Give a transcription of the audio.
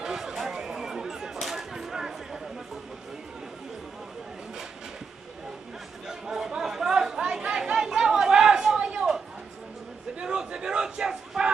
Заберут, заберут сейчас!